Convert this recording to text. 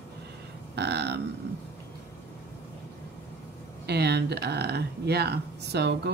Yeah, so go